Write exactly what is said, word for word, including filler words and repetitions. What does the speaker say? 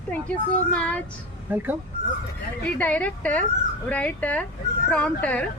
Thank you so much. Welcome. ಈ director, writer, prompter.